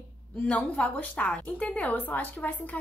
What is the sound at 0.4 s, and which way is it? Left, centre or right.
A woman's voice, centre.